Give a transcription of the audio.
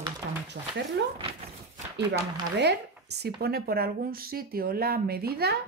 Me gusta mucho hacerlo. Y vamos a ver si pone por algún sitio la medida.